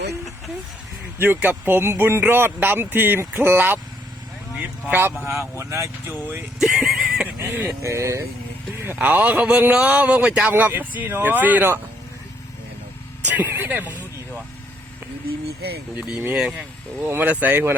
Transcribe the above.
อยู่กับผมบุญรอดดำทีมครับ วันนี้พา ครับ มาหาหัวหน้าจุ้ย เออเอาเขาเบิ่งเนาะเบิ่งประจำครับ FC เนาะ FC เนาะ ที่ได้มึงดูดีเลยวะ อยู่ดีมีแห้ง อยู่ดีมีแฮงโอ้มาได้ใส่หัว